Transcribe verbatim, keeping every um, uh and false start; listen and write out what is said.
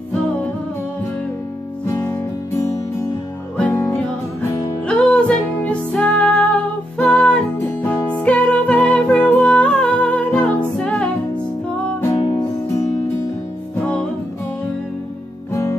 Thoughts. When you're losing yourself and scared of everyone else's thoughts, thoughts.